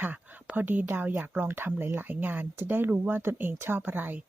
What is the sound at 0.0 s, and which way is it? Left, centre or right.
Speech, right.